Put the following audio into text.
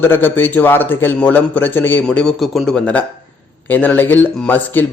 தூதரக பேச்சுவார்த்தைகள் மூலம் பிரச்சினையை முடிவுக்கு கொண்டு வந்தன. இந்த நிலையில் மஸ்கில்